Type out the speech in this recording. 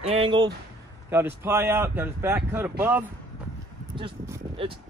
Angled, got his pie out, got his back cut above. Just, it's